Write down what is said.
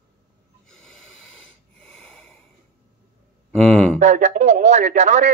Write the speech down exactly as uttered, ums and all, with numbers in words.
జనవరి.